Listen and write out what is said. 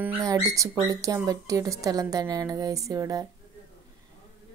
അടിച്ച് പൊളിക്കാൻ പറ്റിയൊരു സ്ഥലം തന്നെയാണ് ഗൈസ് ഇവിടെ.